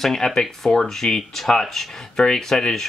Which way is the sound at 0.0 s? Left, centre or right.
Centre.